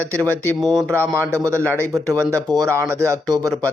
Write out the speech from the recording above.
2023ஆம் ஆண்டு முதல் நடைபெற்று வந்த போரானது அக்டோபர்